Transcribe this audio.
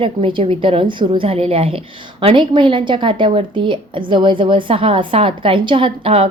रकमेचे वितरण सुरू झालेले आहे. अनेक महिलांच्या खात्यावरती जवळजवळ 6, 7, काहींच्या.